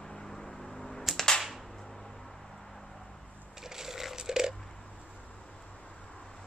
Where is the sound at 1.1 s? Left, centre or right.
Centre.